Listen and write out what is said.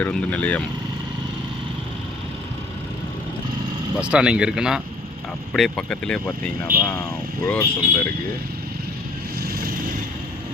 பேருந்து நிலையம். Bus stand இங்கே இருக்குன்னா அப்படியே பக்கத்துலேயே பார்த்தீங்கன்னா தான் உழவர் சந்தை இருக்குது.